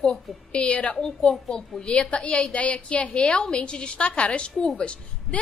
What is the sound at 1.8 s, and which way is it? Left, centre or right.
A woman's voice, left.